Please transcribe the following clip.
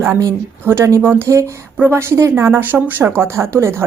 আমিন। Voter নিবন্ধে প্রবাসীদের নানা সমস্যার কথা তুলে ধরেন।